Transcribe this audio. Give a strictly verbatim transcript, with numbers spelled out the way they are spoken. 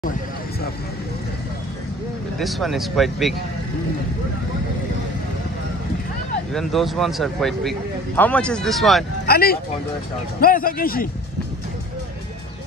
This one is quite big. Even those ones are quite big. How much is this one? Ali, nawa sauƙin shi?